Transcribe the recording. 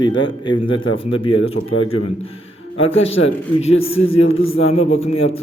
Evinizin etrafında bir yere toprağa gömün. Arkadaşlar, ücretsiz yıldızname bakımı yaptırmak.